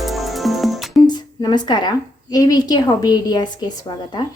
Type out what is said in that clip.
Friends, ನಮಸ್ಕಾರ. AVK hobby ಐಡಿಯಾಸ್ಗೆ ಸ್ವಾಗತ.